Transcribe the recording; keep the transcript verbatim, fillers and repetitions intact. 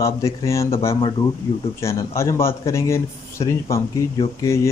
आप देख रहे हैं the बायोमडूड यूट्यूब चैनल। आज हम बात करेंगे इन सिरिंज पंप की, जो कि ये।